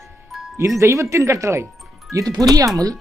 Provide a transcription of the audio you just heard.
இது தெய்வத்தின் கட்டளை. இது புரியாமல்